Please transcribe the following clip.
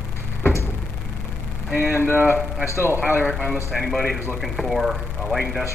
And I still highly recommend this to anybody who's looking for a light industrial.